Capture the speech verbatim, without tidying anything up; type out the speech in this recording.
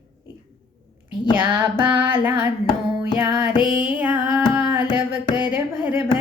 या बालांनो या रे या, लवकर भर.